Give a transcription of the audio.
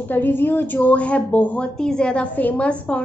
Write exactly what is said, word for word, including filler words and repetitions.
का रिव्यू जो है बहुत ही ज़्यादा फेमस।